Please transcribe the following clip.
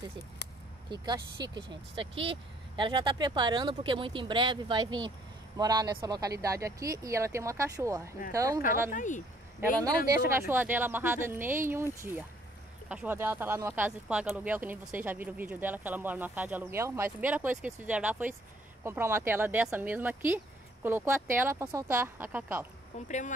Fica chique, gente. Isso aqui ela já tá preparando, porque muito em breve vai vir morar nessa localidade aqui e ela tem uma cachorra. Então ela não deixa a cachorra dela amarrada nenhum dia. A cachorra dela tá lá numa casa que paga aluguel, que nem vocês já viram o vídeo dela, que ela mora numa casa de aluguel. Mas a primeira coisa que eles fizeram lá foi comprar uma tela dessa mesma aqui. Colocou a tela para soltar a Cacau. Comprei uma.